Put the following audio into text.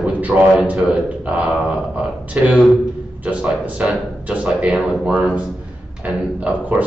Withdraw into a tube, just like the annelid worms, and of course.